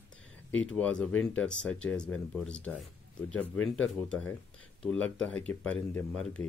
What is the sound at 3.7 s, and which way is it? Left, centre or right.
Speech, centre.